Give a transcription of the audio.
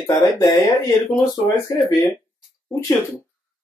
A ideia e ele começou a escrever o título.